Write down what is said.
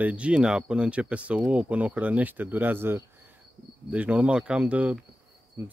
Regina, până începe să ouă, până o hrănește, durează, deci normal cam de